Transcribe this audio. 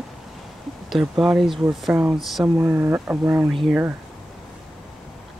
Their bodies were found somewhere around here.